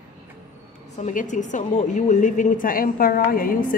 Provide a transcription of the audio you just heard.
So I'm getting something about you living with an emperor. You're used to